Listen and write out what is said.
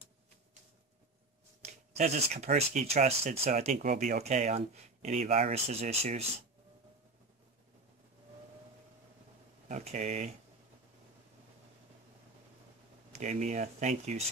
It says it's Kaspersky trusted, so I think we'll be okay on any viruses issues. Okay. Gave me a thank you.